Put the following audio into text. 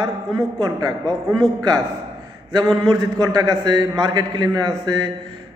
অমুক কন্ট্রাক্ট বা অমুক কাজ, যেমন মসজিদ কন্ট্রাক্ট আছে, মার্কেট ক্লিনার আছে।